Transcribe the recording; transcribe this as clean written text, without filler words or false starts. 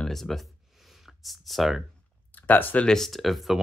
Elizabeth. So that's the list of the